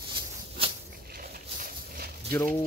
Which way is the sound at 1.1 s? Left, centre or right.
Right.